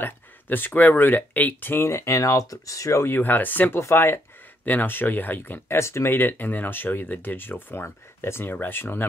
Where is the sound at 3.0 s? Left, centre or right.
Left.